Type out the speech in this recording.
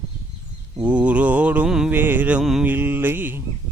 ஊரோடும் வேதம் இல்லை.